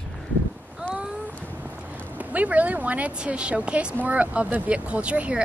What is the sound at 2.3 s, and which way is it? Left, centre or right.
Speech, right.